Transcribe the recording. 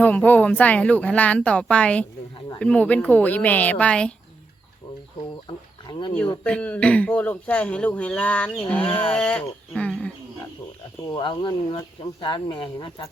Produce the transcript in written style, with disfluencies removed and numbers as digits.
ห่มโพห่มใส่ให้ลูกให้หลานต่อไป เป็นหมู่เป็นคู่อีแม่ไป ครูให้เงิน อยู่เป็นลมโพลมใช่ให้ลูกให้หลานนี่แหละ สาธุ เอาเงินมาสงสารแม่ให้มาซัก